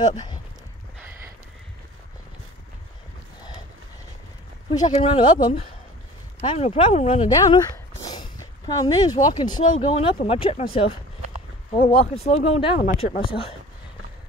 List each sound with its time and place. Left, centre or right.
4.6 s speech: centre
7.2 s speech: centre
11.9 s speech: left